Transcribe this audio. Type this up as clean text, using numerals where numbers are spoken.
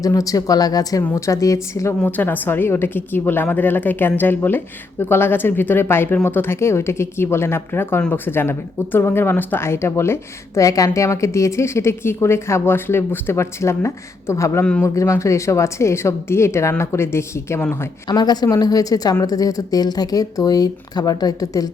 একজন হচ্ছে কলা গাছের মোচা দিয়েছিল, মোচা না সরি, ওটাকে কি বলে আমাদের এলাকায় ক্যানজাইল বলে। ওই কলা গাছের ভিতরে পাইপের মতো থাকে, ওইটাকে কি বলেন আপনারা কমেন্ট বক্সে জানাবেন। উত্তরবঙ্গের মানুষ তো আইটা বলে। তো এক আন্টি আমাকে দিয়েছে, সেটা কি করে খাবো আসলে বুঝতে পারছিলাম না। তো ভাবলাম মুরগির মাংসের এসব আছে, এসব দিয়ে এটা রান্না করে দেখি কেমন হয়। আমার কাছে মনে হয়েছে চামড়াতে যেহেতু তেল থাকে, তো এই খাবারটা একটু তেল।